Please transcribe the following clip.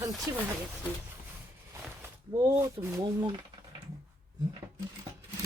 청침을 하겠습니다. 모두 몸.